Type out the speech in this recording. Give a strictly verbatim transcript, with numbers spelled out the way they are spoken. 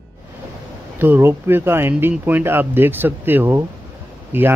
तो रोपवे का ending point आप देख सकते हो। यहाँ।